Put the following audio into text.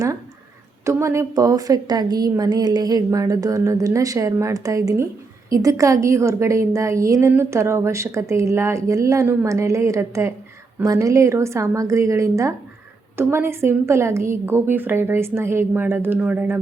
ತುಂಬಾ ಪರ್ಫೆಕ್ಟಾಗಿ ಮನೆಯಲ್ಲೇ ಹೇಗೆ ಮಾಡೋದು ಅನ್ನೋದನ್ನು ಶೇರ್ ಮಾಡ್ತಾ ಇದ್ದೀನಿ. ಇದಕ್ಕಾಗಿ ಹೊರಗಡೆಯಿಂದ ಏನನ್ನೂ ತರೋ ಅವಶ್ಯಕತೆ ಇಲ್ಲ, ಎಲ್ಲನೂ ಮನೆಯಲ್ಲೇ ಇರುತ್ತೆ. ಮನೆಯಲ್ಲೇ ಇರೋ ಸಾಮಗ್ರಿಗಳಿಂದ ತುಂಬಾ ಸಿಂಪಲಾಗಿ ಗೋಬಿ ಫ್ರೈಡ್ ರೈಸ್ನ ಹೇಗೆ ಮಾಡೋದು ನೋಡೋಣ.